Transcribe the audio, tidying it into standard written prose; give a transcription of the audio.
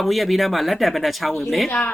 ရဲ့ဘေးနားမှာလက်တံဘယ်နှချောင်းဝင်မလဲ။